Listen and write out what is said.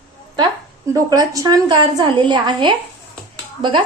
आता ढोकळा छान गार झालेले आहे बघा.